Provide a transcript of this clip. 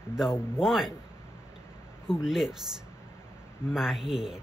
The one who lifts my head.